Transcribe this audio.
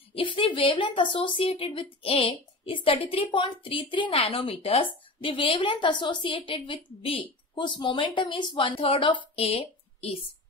If the wavelength associated with A is 33.33 nanometers, the wavelength associated with B, whose momentum is 1/3 of A, is.